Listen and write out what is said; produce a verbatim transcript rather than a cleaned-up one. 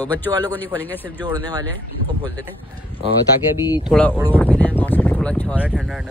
तो बच्चों वालों को नहीं खोलेंगे, सिर्फ जो उड़ने वाले हैं उनको खोल देते हैं, ताकि अभी थोड़ा उड़ उड़ भी लें। मौसम भी थोड़ा अच्छा हो रहा है, ठंडा ठंडा।